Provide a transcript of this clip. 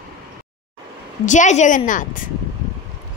Jai Jagannath.